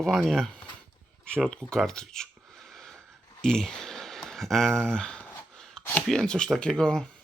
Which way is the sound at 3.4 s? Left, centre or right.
Centre.